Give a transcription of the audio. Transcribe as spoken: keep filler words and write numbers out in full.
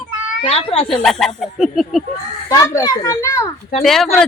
சாப்பிடா சொல்ல, சாப்பிடா சொல்ல, சாப்பிடா சொல்ல. சேப்புற.